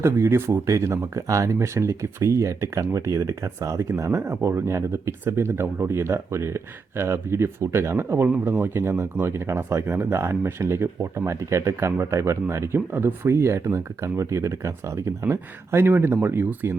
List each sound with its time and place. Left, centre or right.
0.0 s speech: right